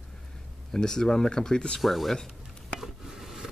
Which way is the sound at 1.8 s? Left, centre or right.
Centre.